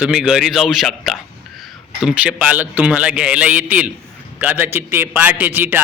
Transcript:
तुम्ही घरी जाऊ शकता. तुमचे पालक तुम्हाला घ्यायला येतील. कदाचित ते पहाटेच इथं.